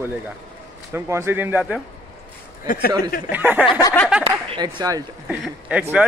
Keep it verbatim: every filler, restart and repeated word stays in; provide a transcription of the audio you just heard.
बोलेगा। तुम कौन सी जिम जाते हो? एक्सल्ट। एक्सल्ट।